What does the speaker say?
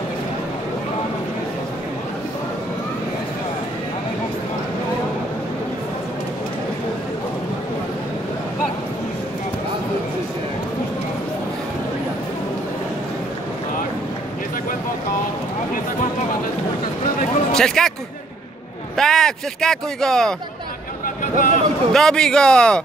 Przeskakuj! Tak, przeskakuj go! Dobij go!